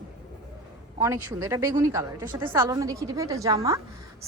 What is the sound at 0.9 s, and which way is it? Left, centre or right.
A woman's voice, centre.